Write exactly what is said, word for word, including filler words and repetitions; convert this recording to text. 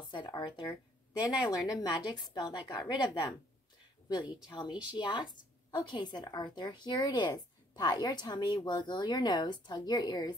Said Arthur. Then I learned a magic spell that got rid of them. Will you tell me? She asked. Okay, said Arthur. Here it is. Pat your tummy, wiggle your nose, tug your ears.